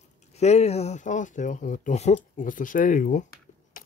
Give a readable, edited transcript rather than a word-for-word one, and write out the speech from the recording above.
세일해서 사왔어요. 이것도 세일이고.